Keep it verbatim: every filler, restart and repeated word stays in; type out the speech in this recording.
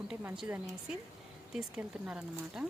ఉంటే మంచిదనేసి తీసుకెళ్తున్నారన్నమాట.